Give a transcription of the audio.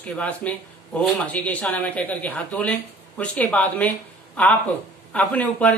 उसके बाद में ओम हृषीकेशाय नमः कहकर के हाथ धो लें। उसके बाद में आप अपने ऊपर।